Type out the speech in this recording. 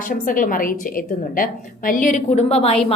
ആശംസകളും അറിയിച്ച് എത്തുന്നുണ്ട്. വലിയൊരു കുടുംബമായി.